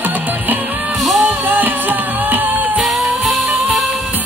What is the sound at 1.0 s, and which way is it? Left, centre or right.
Music, centre.